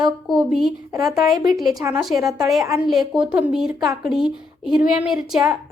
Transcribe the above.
कोबी, रताळे भेटले, छान असे रताळे आणले, कोथिंबीर, काकडी, हिरव्या मिरच्या.